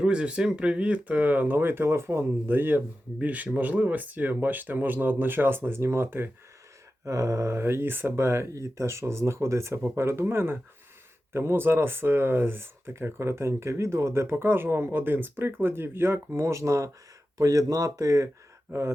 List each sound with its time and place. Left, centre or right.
0.0 s speech: centre; by 6.3 s right
7.0 s speech: right